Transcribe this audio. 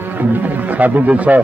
Sabi.